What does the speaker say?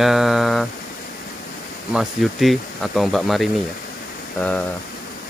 Mas Yudi atau Mbak Marini ya.